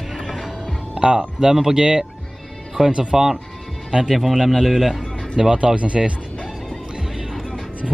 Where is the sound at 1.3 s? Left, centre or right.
Centre.